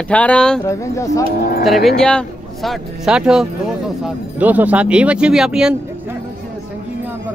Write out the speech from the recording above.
18 53 60 60 207۔ 207۔ ایہہ وچھی وی اپنی ہن؟